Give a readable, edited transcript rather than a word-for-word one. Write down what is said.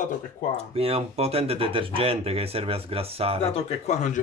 Dato che qua Quindi è un potente detergente che serve a sgrassare. Dato che qua non c'è.